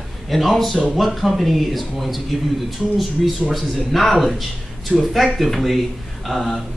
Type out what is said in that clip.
And also, what company is going to give you the tools, resources, and knowledge to effectively